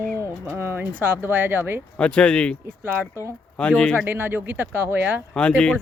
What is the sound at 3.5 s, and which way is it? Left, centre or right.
Speech, left.